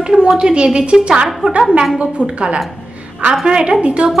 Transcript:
এর মধ্যে দিয়ে দিচ্ছি 4 ফোঁটা mango food colour. আপনারা এটা দিতেও